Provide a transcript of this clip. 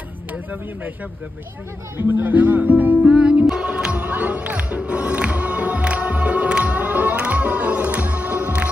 ये सब ये मैशअप मिक्सिंग। मुझे लगा ना।